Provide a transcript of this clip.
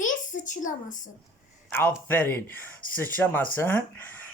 Sıçramasın. Aferin. Sıçramasın.